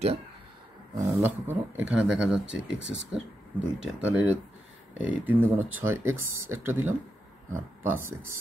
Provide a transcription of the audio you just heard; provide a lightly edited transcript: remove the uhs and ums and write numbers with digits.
লক্ষ্য করো, এখানে দেখা যাচ্ছে এক্স স্কোয়ার দুইটা, তাহলে এই 3 দুগুণ 6 এক্স একটা দিলাম আর 5 এক্স।